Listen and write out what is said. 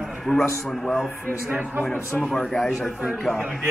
We're wrestling well from the standpoint of some of our guys. I think.